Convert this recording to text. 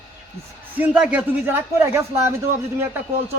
চিন্তা কে, তুমি যে রাগ করে গেছলা, আমি তো ভাবছি তুমি একটা কল।